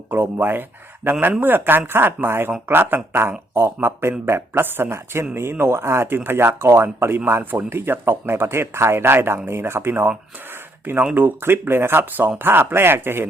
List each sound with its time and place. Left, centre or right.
0.1 s speech: right
11.1 s speech: right